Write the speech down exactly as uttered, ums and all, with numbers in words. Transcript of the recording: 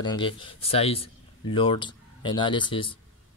करेंगे size, loads, analysis.